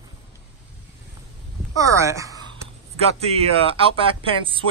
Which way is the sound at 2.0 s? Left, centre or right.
Centre.